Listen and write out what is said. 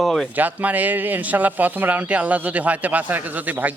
হবে। জাত মানে এর ইনশাল্লাহ প্রথম রাউন্ডে আল্লাহ যদি হয়তো বাচ্চাকে যদি ভাগ্য।